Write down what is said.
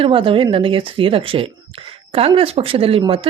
ಆಶೀರ್ವಾದವೇ ನನಗೆ ಶ್ರೀರಕ್ಷೆ. ಕಾಂಗ್ರೆಸ್ ಪಕ್ಷದಲ್ಲಿ ಮತ.